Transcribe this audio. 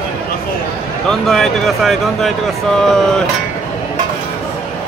どんどん焼いてください。どんどん焼いてください。